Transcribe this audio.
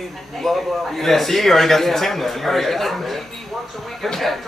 Blah, blah. Yeah, see, you already got the tune down. You already got it, man.